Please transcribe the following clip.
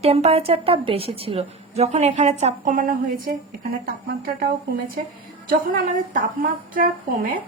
টেম্পারেচারটা বেশি ছিল। যখন এখানে চাপ কমানো হয়েছে, এখানে তাপমাত্রাটাও কমেছে। যখন আমাদের তাপমাত্রা কমে,